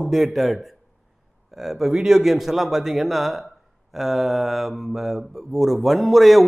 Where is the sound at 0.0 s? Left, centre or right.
Centre.